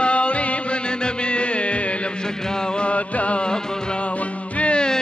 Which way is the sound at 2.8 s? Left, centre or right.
Left.